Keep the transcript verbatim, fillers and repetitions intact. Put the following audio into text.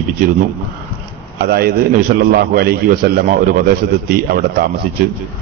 പ്പിച്ചിരുന്നു. അതായത് നബി സല്ലല്ലാഹു അലൈഹി വസല്ലമ ഒരു പ്രദേശത്തെത്തി അവിടെ താമസിച്ച്.